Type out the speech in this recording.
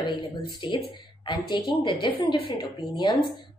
Available states and taking the different, different opinions.